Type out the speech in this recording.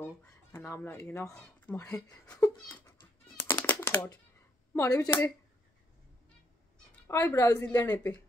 And I'm like, you know, ماڑے، God, ماڑے بیچارے آئی براؤز ہی لہنے پے۔